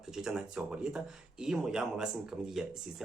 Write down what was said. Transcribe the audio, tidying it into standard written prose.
Прочитана цього літа, і моя малесенька мрія здійснилася.